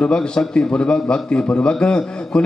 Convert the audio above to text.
पूर्वक, शक्तिपूर्वक, भक्तिपूर्वक।